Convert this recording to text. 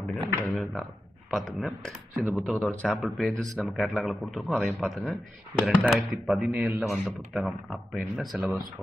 அப்படிங்கிறது நான் பார்த்துங்க. ஸோ இந்த புத்தகத்தோட சாம்பிள் பேஜஸ் நம்ம கேட்டலாகில் கொடுத்துருக்கோம், அதையும் பார்த்துங்க. இது 2017 வந்த புத்தகம். அப்போ என்ன சிலபஸ்?